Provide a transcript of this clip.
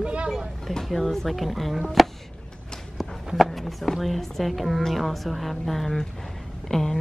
The heel is like an inch. And there is elastic, and then they also have them in